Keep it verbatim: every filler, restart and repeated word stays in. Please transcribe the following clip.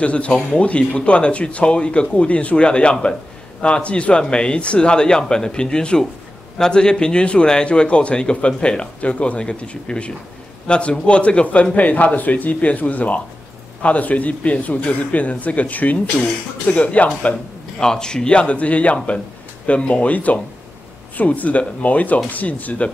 就是从母体不断的去抽一个固定数量的样本，那计算每一次它的样本的平均数，那这些平均数呢就会构成一个分配了，就会构成一个 distribution。那只不过这个分配它的随机变数是什么？它的随机变数就是变成这个群组这个样本啊取样的这些样本的某一种数字的某一种性质的。